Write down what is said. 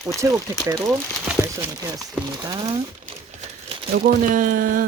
우체국 택배로 발송이 되었습니다. 요거는